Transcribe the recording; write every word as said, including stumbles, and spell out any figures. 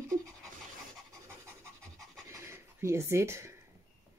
Wie ihr seht,